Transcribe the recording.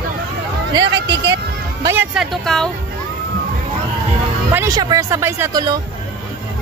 Nila kay ticket? Bayad sa Dukaw. Paano siya pero sabay sa tulo?